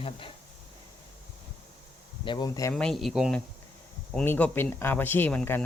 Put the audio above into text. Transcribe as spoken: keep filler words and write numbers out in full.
ครับ เดี๋ยวผมแถมให้อีกองค์หนึ่ง องค์นี้ก็เป็นอาปาเช่เหมือนกัน